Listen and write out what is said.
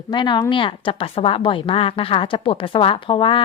แม่น้องเนี่ยจะปัสสาวะบ่อยมากนะคะ จะปวดปัสสาวะเพราะว่า